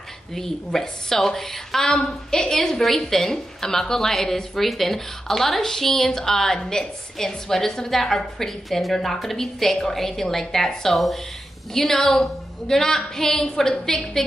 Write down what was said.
The wrist. So it is very thin. I'm not gonna lie, it is very thin. A lot of Shein's knits and sweaters and stuff like that are pretty thin. They're not gonna be thick or anything like that. So, you know, you're not paying for the thick, thick,